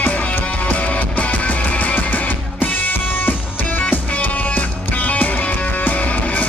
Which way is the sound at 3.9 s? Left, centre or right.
Left.